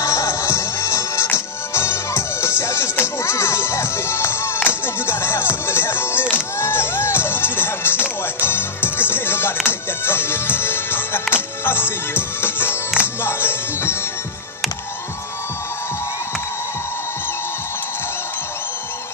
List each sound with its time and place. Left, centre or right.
0.0 s music: left